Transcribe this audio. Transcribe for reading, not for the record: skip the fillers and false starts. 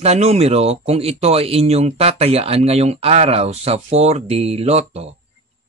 Na numero kung ito ay inyong tatayaan ngayong araw sa 4D Lotto.